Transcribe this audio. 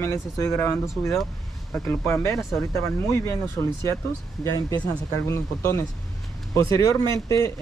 Les estoy grabando su video para que lo puedan ver. Hasta ahorita van muy bien los Solisiatos, ya empiezan a sacar algunos botones. Posteriormente,